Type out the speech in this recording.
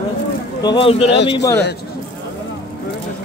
Tog'a, uzr, ming bora.